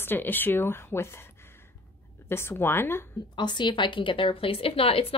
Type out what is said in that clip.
An issue with this one. I'll see if I can get that replaced. If not, it's